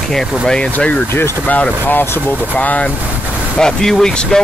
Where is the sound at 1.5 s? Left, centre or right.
Left.